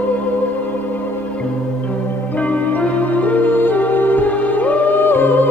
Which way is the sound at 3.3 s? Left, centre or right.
Left.